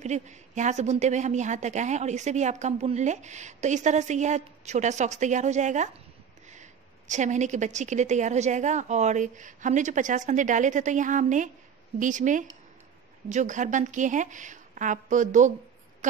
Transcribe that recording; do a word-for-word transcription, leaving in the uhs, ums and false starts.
फिर यहाँ से बुनते हुए हम यहाँ तक आए हैं और इसे भी आप कम बुन लें तो इस तरह से यह छोटा सॉक्स तैयार हो जाएगा, छः महीने की बच्ची के लिए तैयार हो जाएगा। और हमने जो पचास फंदे डाले थे तो यहाँ हमने बीच में जो घर बंद किए हैं, आप दो।